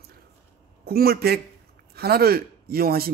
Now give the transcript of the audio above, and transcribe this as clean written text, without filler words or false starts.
국물팩 하나를 이용하시면.